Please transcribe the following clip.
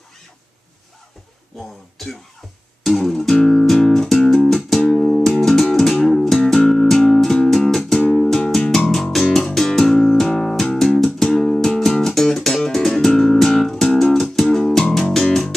1, 2.